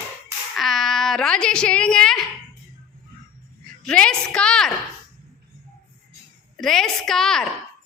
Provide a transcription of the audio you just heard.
Rajesh எழுங்க. Race car, race car.